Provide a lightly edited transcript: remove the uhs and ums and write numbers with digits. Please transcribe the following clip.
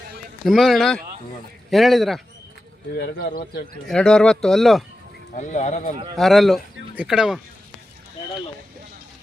ನಿಮ್ಮ ಅಣ್ಣ ಏನು ಹೇಳಿದ್ರ? ಇವು 2.60 ಹೇಳ್ತೀವಿ. 2.60. ಅಲ್ಲೋ? ಅಲ್ಲ, ಆರಲ್ಲ. ಆರಲ್ಲು. ಈ ಕಡೆ.